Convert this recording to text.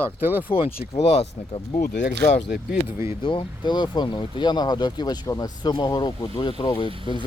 Так, телефончик власника буде, як завжди, під відео. Телефонуйте. Я нагадую, автівочка у нас 7-го року, 2-літровий бензин.